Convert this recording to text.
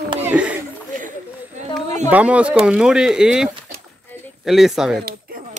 Vamos con Nuri y Elizabeth.